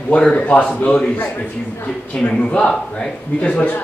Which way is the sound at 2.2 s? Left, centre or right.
Centre.